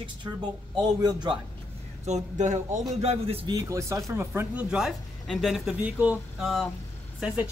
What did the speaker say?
Turbo all-wheel drive. So the all-wheel drive of this vehicle, it starts from a front-wheel drive, and then if the vehicle senses that